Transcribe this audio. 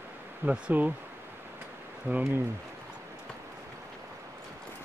Lassù sono omini.